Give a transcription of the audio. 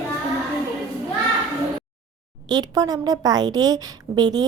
এরপর আমরা বাইরে বেরিয়ে।